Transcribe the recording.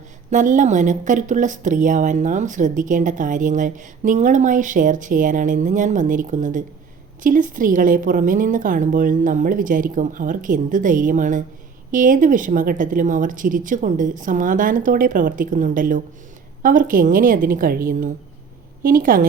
നല്ല മനക്കരുത്തുള്ള സ്ത്രീയാവാൻ നാം ശ്രദ്ധിക്കേണ്ട കാര്യങ്ങൾ നിങ്ങളുമായി ഷെയർ ചെയ്യാനാണ് ഇന്ന് ഞാൻ വന്നിരിക്കുന്നത്. ചില സ്ത്രീകളെ പുറമേ നിന്ന് കാണുമ്പോൾ നമ്മൾ വിചാരിക്കും അവർക്ക് എന്ത് ധൈര്യമാണ്, ഏത് വിഷമഘട്ടത്തിലും അവർ ചിരിച്ചുകൊണ്ട് സമാധാനത്തോടെ പ്രവർത്തിക്കുന്നുണ്ടല്ലോ, അവർക്കെങ്ങനെ അതിന് കഴിയുന്നു? എനിക്കങ്ങനെ.